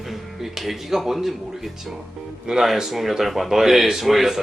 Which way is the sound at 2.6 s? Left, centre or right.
Centre.